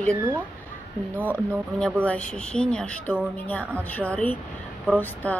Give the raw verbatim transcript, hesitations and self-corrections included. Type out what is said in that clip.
Но, но у меня было ощущение, что у меня от жары просто.